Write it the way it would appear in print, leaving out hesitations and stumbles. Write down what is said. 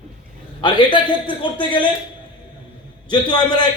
আর এটা ক্ষেত্রে করতে গেলে যেহেতু আমরা।